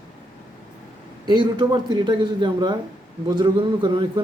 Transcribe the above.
এই root over থ্রিটাকে যদি আমরা বজ্রগুণন করি, মানে।